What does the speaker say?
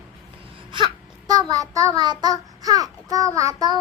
Hi, tomato, tomato, hi, tomato.